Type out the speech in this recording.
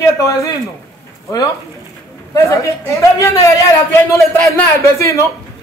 Quieto, vecino. ¿Oyó? Usted viene de allá de la ciudad y no le trae nada al vecino.